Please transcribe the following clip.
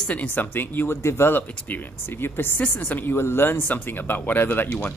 In something, you will develop experience. If you're persistent in something, you will learn something about whatever that you want.